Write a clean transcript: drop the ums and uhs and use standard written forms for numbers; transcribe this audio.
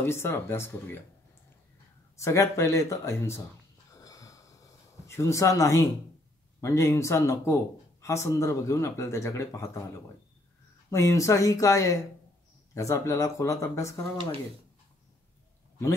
सविस्तर अभ्यास करूया. सगळ्यात पहिले येतं अहिंसा. हिंसा नाही म्हणजे हिंसा नको हा संदर्भ घेऊन आपल्याला त्याच्याकडे पाहता आलं पाहिजे. मग हिंसा ही काय आहे याचा आपल्याला खोलात अभ्यास करावा लागेल.